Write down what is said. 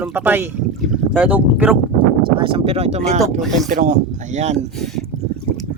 Papay. Tayo ito, pirog. Saka isang pirong ito mga Ito. tropa yung pirong, oh. Ayan.